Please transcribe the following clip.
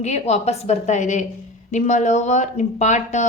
ವಾಪಸ್ ಬರ್ತಾ ಇದೆ. ನಿಮ್ಮ ಲವರ್, ನಿಮ್ಮ ಪಾರ್ಟ್ನರ್.